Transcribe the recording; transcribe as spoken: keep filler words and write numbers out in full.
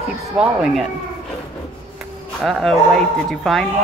Keep swallowing it. Uh-oh, wait, did you find one?